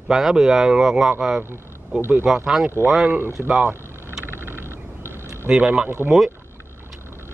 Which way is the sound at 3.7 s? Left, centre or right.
Right.